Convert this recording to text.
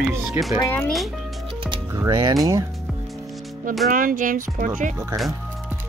You skip it. Grammy. Granny. LeBron James portrait. Okay.